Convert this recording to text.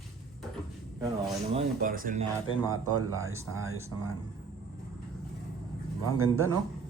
Yan, okay naman yung parcel natin, mga tol. Ayos na ayos naman. Diba, ang ganda, no?